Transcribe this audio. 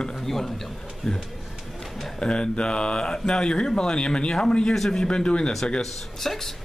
You and I don't. Yeah. And now you're here at Millennium, and how many years have you been doing this, I guess? 6.